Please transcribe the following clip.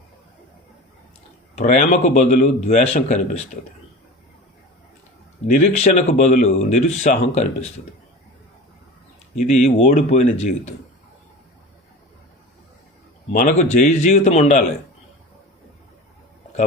ప్రేమకు బదులు ద్వేషం కనిపిస్తుంది. నిరీక్షణకు బదులు నిరుత్సాహం కనిపిస్తుంది. ఇది ఓడిపోయిన జీవితం. మనకు జయ జీవితం ఉండాలి.